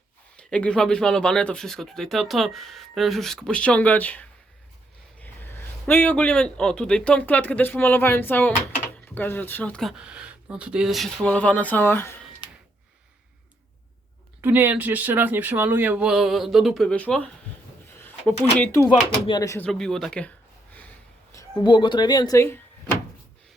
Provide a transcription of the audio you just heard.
Jak już ma być malowane, to wszystko tutaj, to będę musiał wszystko pościągać. No i ogólnie, o, tutaj tą klatkę też pomalowałem całą. Pokażę od środka. No tutaj też jest pomalowana cała. Tu nie wiem, czy jeszcze raz nie przemaluję, bo do dupy wyszło. Bo później tu wapno w miarę się zrobiło takie. Bo było go trochę więcej.